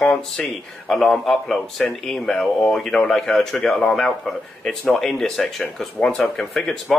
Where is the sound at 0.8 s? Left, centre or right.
Centre.